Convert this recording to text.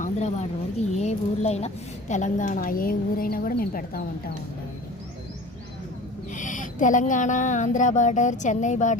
Andhra border వరకు ఏ ఊర్లో అయినా, తెలంగాణ ఏ ఊరైనా కూడా మేము పెడతా ఉంటామండి. Telangana, Andhra border, Chennai border.